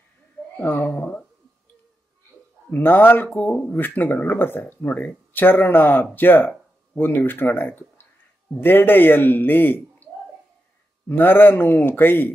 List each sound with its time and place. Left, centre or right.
0.6 s speech: left
2.7 s speech: left
11.1 s speech: left